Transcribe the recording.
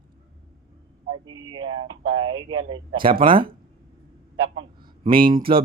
అది అంత ఐడియా లేదు సార్. చెప్పనా? చెప్పండి. మీ ఇంట్లో.